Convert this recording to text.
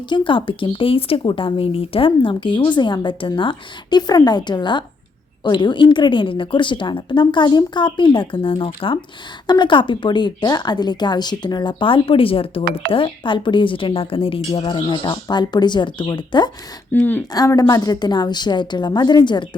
കാപ്പിക്കും taste കൂട്ടാൻ വേണ്ടിയിട്ട് നമുക്ക് യൂസ് ചെയ്യാൻ പറ്റുന്ന ഡിഫറെന്റ് ആയിട്ടുള്ള ഒരു ഇൻഗ്രീഡിയൻറ്റിനെ കുറിച്ചിട്ടാണ്. അപ്പോൾ നമുക്കാദ്യം കാപ്പി ഉണ്ടാക്കുന്നത് നോക്കാം. നമ്മൾ കാപ്പിപ്പൊടി ഇട്ട് അതിലേക്ക് ആവശ്യത്തിനുള്ള പാൽപ്പൊടി ചേർത്ത് കൊടുത്ത്, പാൽപ്പൊടി വെച്ചിട്ടുണ്ടാക്കുന്ന രീതിയാണ് പറയുന്നത് കേട്ടോ. പാൽപ്പൊടി ചേർത്ത് കൊടുത്ത് നമ്മുടെ മധുരത്തിന് ആവശ്യമായിട്ടുള്ള മധുരം ചേർത്ത്.